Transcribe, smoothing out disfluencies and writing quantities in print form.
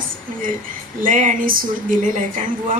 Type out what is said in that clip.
म्हणजे लय आणि सूर दिलेला आहे, कारण बुवा.